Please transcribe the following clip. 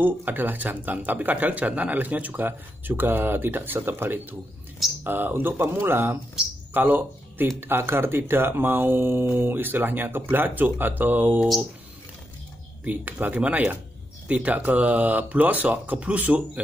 Adalah jantan, tapi kadang jantan alisnya juga tidak setebal itu. Untuk pemula, kalau agar tidak mau istilahnya keblacuk atau bagaimana ya, tidak keblosok, keblusuk.